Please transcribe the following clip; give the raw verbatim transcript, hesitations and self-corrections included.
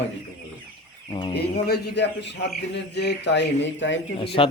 দিতে হবে। এইভাবে যদি আপনি সাত দিনের যে টাইম, এই টাইমটা যদি সাত।